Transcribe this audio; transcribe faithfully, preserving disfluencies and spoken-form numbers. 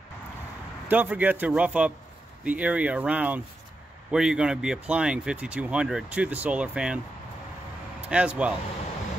Don't forget to rough up the area around where you're gonna be applying fifty-two hundred to the solar fan as well.